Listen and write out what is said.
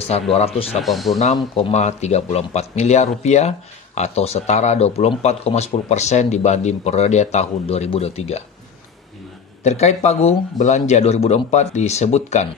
Sebesar 286,34 miliar rupiah atau setara 24,10% dibanding periode tahun 2023. Terkait pagu belanja 2024 disebutkan.